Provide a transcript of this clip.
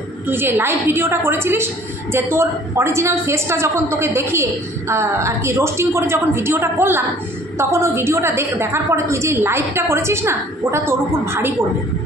তুই যে লাইভ ভিডিওটা করেছিলিস, যে তোর অরিজিনাল ফেসটা যখন তোকে দেখিয়ে আর কি রোস্টিং করে যখন ভিডিওটা করলাম, তখন ওই ভিডিওটা দেখার পরে তুই যে লাইভটা করেছিস না, ওটা তোর উপর ভারী পড়বে।